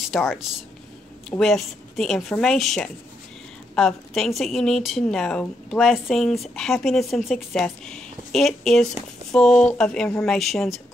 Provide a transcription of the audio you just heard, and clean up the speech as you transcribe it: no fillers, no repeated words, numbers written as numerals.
Starts with the information of things that you need to know, blessings, happiness, and success. It is full of information.